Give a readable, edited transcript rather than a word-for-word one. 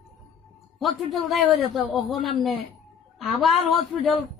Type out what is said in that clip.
Hospital যাই হয়ে যেত। ওখান আপনি আবার হসপিটাল।